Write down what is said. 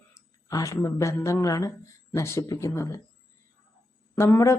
ആത്മബന്ധങ്ങളാണ് നശിപ്പിക്കുന്നത്. നമ്മുടെ.